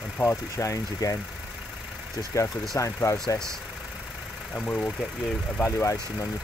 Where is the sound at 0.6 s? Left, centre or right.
Left.